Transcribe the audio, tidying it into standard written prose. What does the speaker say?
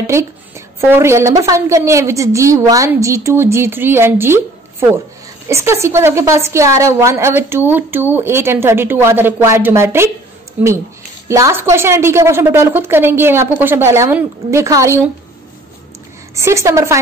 Four real number find करने हैं, which is G1, G2, G3 and G4। इसका sequence आपके पास क्या आ रहा है? 1 over 2, 2, 8 and 32 are the required geometric mean। Last question है, ठीक है, क्वेश्चन नंबर 12 खुद करेंगे, मैं आपको क्वेश्चन नंबर 11 दिखा रही हूँ। 6 number find।